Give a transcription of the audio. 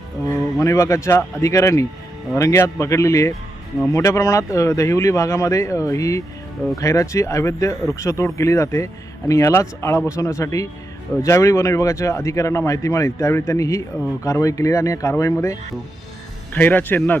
One विभागाच्या अधिकाऱ्यांनी रंगेहात पकडलेली आहे. मोठ्या प्रमाणात दहिवली भागामध्ये ही खैराची अवैध वृक्षतोड केली जाते आणि यालाच आळा बसवण्यासाठी ज्यावेळी वन विभागाच्या अधिकाऱ्यांना माहिती मिळाली, त्यावेळी त्यांनी ही कारवाई केली आहे आणि या कारवाईमध्ये खैराचे नग.